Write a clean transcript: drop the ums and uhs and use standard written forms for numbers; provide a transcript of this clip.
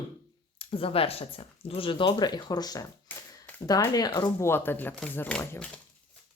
Завершаться. Дуже добре і хороше. Далі робота для козирогів.